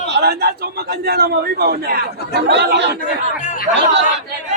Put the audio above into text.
அட, இருந்தாலும் சும்மா கஞ்சியா நம்ம வீப்பா ஒண்ணு.